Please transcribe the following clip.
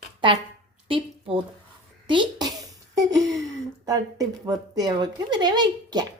തട്ടിപ്പൊത്തി തട്ടിപ്പൊത്തി നമുക്ക് ഇതിനെ വയ്ക്കാം.